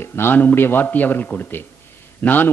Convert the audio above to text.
நான் உம்முடைய வார்த்தையை அவர்கள் கொடுத்தேன். நான்.